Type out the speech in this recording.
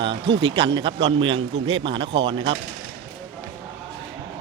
ทุ่งสีกันนะครับ ดอนเมืองกรุงเทพมหานครนะครับ